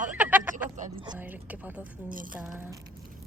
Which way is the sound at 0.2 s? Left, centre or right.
Centre.